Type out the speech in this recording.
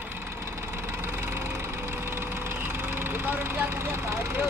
रुपया।